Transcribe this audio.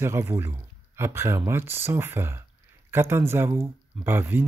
Ceravolo. Après un match sans fin, Catanzaro bat.